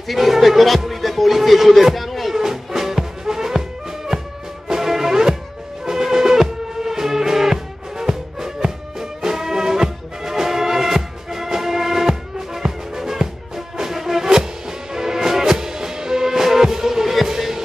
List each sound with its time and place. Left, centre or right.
0.1 s music: centre
4.6 s music: centre